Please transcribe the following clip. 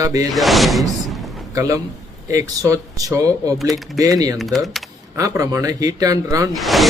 2023, કલમ 106/2ની અંદર આ પ્રમાણે hit and run.